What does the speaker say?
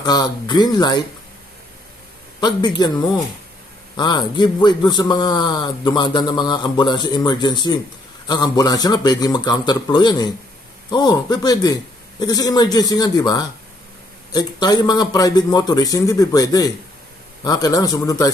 Naka green light, pagbigyan mo. Give way dun sa mga dumadaan na mga ambulansya emergency. Ang ambulansya nga, pwede mag-counterflow yan eh. Oo, pwede. Eh kasi emergency nga, di ba? Eh tayo mga private motorists, hindi pwede. Kailangan sumunod tayo.